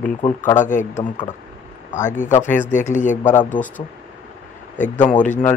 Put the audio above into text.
बिल्कुल कड़क है, एकदम कड़क। आगे का फेस देख लीजिए एक बार आप दोस्तों, एकदम ओरिजिनल।